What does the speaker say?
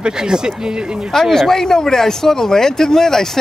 But she's sitting in your chair. I was waiting over there. I saw the lantern lit. I said,